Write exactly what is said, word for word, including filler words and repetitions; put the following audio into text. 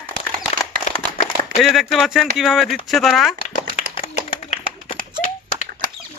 এই যে দেখতে পাচ্ছেন কিভাবে দিচ্ছে তারা।